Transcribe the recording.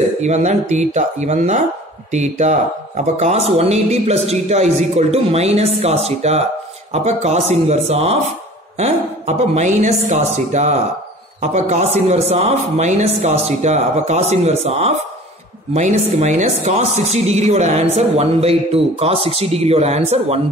இவன் தான் டீட்டா, இவன் தான் டீட்டா. அப்ப cos 180 plus theta is equal to minus cos theta. அப்ப cos inverse of, அப்ப minus cos theta. அப்ப cos inverse of minus cos theta. அப்ப cos inverse of மைனஸ்க்கு minus cos 60 டிகிரியோட answer 1/2. Cos 60 டிகிரியோட answer 1.